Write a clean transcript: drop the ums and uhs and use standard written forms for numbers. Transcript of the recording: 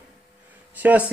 Все.